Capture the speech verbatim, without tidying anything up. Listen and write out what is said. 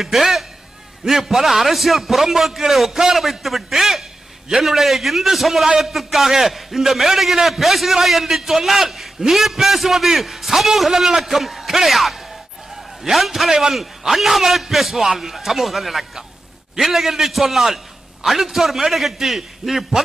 நீ பல அரசியல் புறம்போக்குகளை உட்கார வைத்து விட்டு என்னுடைய இந்து சமுதாயத்திற்காக இந்த மேடையிலே பேசுகிறாய் என்று சொன்னால் நீ பேசுவது சமூக நல்லிணக்கம் கிடையாது. என் தலைவன் அண்ணாமலை பேசுவான் சமூக நல்லிணக்கம். இல்லை என்று சொன்னால் அடுத்த ஒரு மேடை கட்டி நீ.